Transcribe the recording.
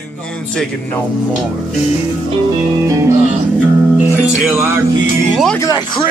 Can't take it no more. I tell our kids. Look at that.